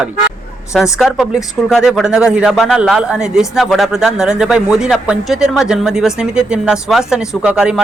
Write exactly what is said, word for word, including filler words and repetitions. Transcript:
આવી. સંસ્કાર public school ખાતે વડનગર હીરાબાના લાલ અને દેશના વડાપ્રધાન નરેન્દ્રભાઈ મોદીના પંચોતેરમાં જન્મદિવસ નિમિત્તે તેમના સ્વાસ્થ્ય અને સુખાકારી.